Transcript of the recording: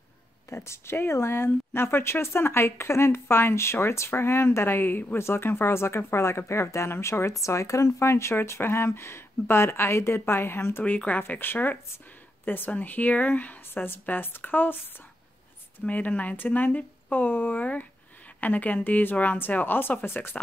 That's Jayln. Now for Tristan, I couldn't find shorts for him that I was looking for. I was looking for like a pair of denim shorts, so I couldn't find shorts for him, but I did buy him 3 graphic shirts. This one here says Best Coast. It's made in 1994. And again, these were on sale also for $6.